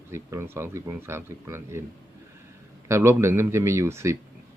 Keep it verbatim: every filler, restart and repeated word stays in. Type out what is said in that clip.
สิบกำลังสองสิบกำลังสามสิบกำลัง n ถ้าลบหนึ่งนี่มันจะมีอยู่สิบ